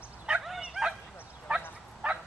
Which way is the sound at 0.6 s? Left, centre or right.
Centre.